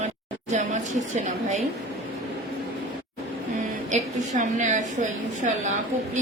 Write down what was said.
জামা ছিঁড়ছে না ভাই। একটু সামনে আসো ইনশাল্লাহ আপু।